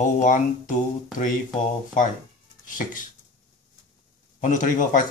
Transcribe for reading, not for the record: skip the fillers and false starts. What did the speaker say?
1 2 3 4 5 6. 1 2 3 4 5.